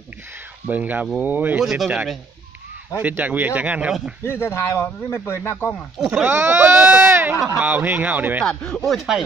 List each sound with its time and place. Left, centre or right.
0.7 s speech: right
1.6 s speech: centre
3.0 s speech: centre
4.2 s speech: left
5.9 s speech: centre
6.2 s speech: right
8.5 s speech: centre